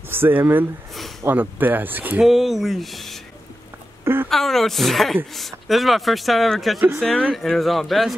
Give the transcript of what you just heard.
Salmon on a basket. Holy shit. I don't know what to say. This is my first time ever catching salmon, and it was on a basket.